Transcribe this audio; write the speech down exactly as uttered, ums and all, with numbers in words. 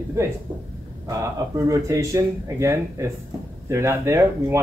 To be. Uh, upward rotation, again, if they're not there, we want